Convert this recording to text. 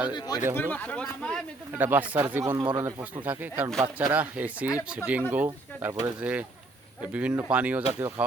এটা হলো একটা বাচ্চার জীবন মরণের প্রশ্ন থাকে, কারণ বাচ্চারা এই চিপস, ডিঙ্গো, তারপরে যে বিভিন্ন পানীয় জাতীয় খাবার।